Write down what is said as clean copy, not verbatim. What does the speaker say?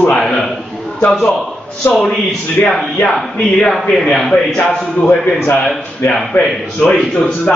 来了，叫做受力质量一样，力量变2倍，加速度会变成2倍，所以就知道。